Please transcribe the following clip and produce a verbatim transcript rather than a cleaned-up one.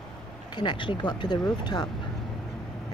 You can actually go up to the rooftop.